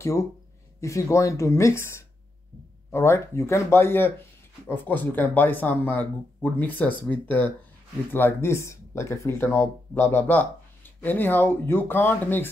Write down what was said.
If you go into mix, all right, you can buy of course you can buy some good mixers with like this, like a filter knob, blah blah blah. Anyhow, you can't mix.